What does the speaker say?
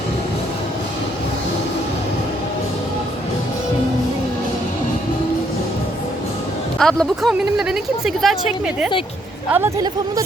Abla bu kombinimle beni kimse güzel çekmedi. Abla telefonumu da.